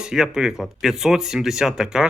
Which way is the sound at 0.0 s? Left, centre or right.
Centre.